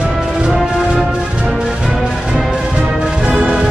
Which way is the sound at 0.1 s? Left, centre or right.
Centre.